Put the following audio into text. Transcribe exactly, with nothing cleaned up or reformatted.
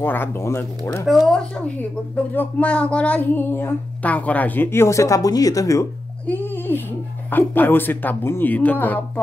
Coradona agora. Poxa, Chico, eu tô com mais uma coraginha. Tá uma coragem. E você tá bonita, viu? Ixi. Rapaz, você tá bonita agora.